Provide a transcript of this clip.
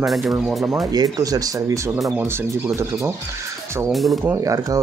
Management மூலமாக A to Z service வந்து நம்ம வந்து செஞ்சு கொடுத்துட்ருக்கோம். ஸோ உங்களுக்கும் யாருக்காவது.